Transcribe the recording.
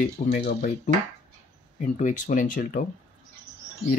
Omega by 2 into exponential tau. E.